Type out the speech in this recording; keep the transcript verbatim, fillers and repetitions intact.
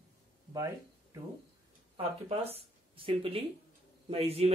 by two. आपके पास simply मैं easy.